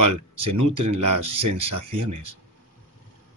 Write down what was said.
Se nutren las sensaciones.